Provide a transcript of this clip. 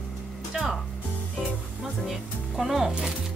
じゃあ、まずね、この